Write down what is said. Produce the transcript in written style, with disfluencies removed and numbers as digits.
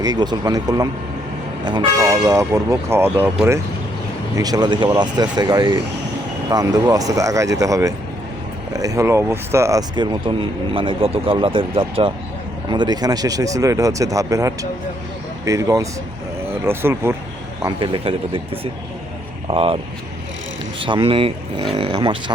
আগেই গোসল পানি করলাম, এখন খাওয়া দাওয়া করবো। খাওয়া দাওয়া করে ইনশাল্লাহ দেখি আবার আস্তে আস্তে গাড়ি টান দেবো, আস্তে আস্তে আগায় যেতে হবে। এই হলো অবস্থা আজকের মতন। মানে গতকাল রাতের যাত্রা আমাদের এখানে শেষ হয়েছিল। এটা হচ্ছে ধাপেরহাট, পীরগঞ্জ, রসুলপুর পাম্পে লেখা যেটা দেখতেছি। আর সামনে আমার।